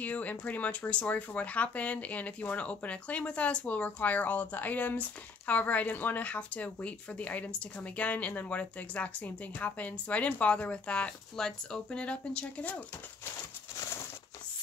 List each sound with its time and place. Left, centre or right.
0.0 s speech: centre